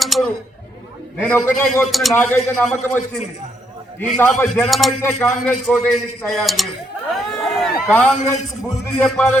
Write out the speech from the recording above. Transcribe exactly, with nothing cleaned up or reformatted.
నేను ఒకటే కోరుతున్నా, నాకైతే నమ్మకం వచ్చింది. ఈ తాప జనమైతే కాంగ్రెస్ కోటేయడానికి తయారు లేదు. కాంగ్రెస్ బుద్ధి చెప్పాలి.